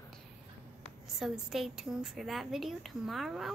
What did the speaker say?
So stay tuned for that video tomorrow.